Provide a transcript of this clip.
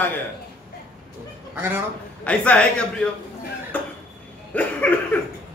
आ गया। അങ്ങനെയാണോ? ऐसा है क्या प्रियो?